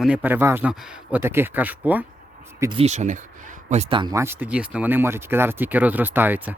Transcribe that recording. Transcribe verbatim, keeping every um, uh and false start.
Вони переважно отаких кашпо підвішених. Ось так, бачите, дійсно, вони можуть тільки зараз тільки розростаються.